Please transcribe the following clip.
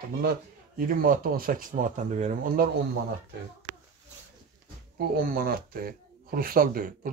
Bunlar 20 manatda, 18 manatdan da verirəm. Onlar 10 manatdır. Bu 10 manatdır. Xrustal deyil.